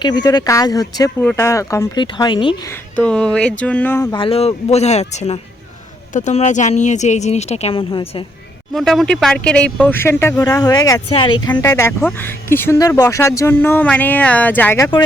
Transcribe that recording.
এর ভিতরে কাজ হচ্ছে, পুরোটা কমপ্লিট হয়নি, তো এর জন্য ভালো বোঝা যাচ্ছে না। তো তোমরা জানিও যে এই জিনিসটা কেমন হয়েছে। মোটামুটি পার্কের এই পোর্শনটা ঘোরা হয়ে গেছে। আর এখানটায় দেখো কি সুন্দর বসার জন্য মানে জায়গা করে।